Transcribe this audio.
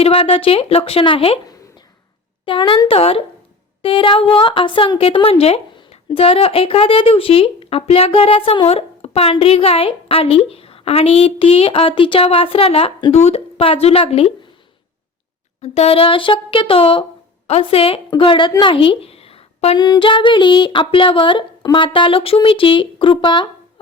आशीर्वादाचे लक्षण आहे. त्यानंतर 13वं संकेत म्हणजे जर एखाद्या दिवशी आपल्या घरासमोर पांढरी गाय आली आणि ती तिच्या वासराला दूध पाजू लागली तर शक्यतो असे घडत नाही, पण ज्यावेळी आपल्यावर माता लक्ष्मीची कृपा.